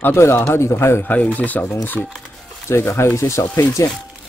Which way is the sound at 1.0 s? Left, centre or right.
Centre.